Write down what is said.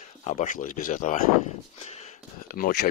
Обошлось без этого. Ночь.